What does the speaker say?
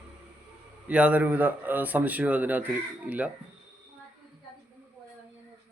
യാതൊരുവിധ സംശയവും അതിനകത്ത് ഇല്ല.